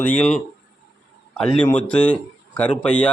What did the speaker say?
Allimuthu, Karuppaiya.